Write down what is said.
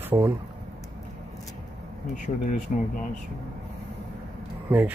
Phone. Make sure there is no glass. Make